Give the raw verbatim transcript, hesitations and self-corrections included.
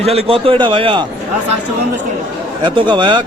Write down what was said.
কত এটা ভাইয়া? এত কা ভাইয়া?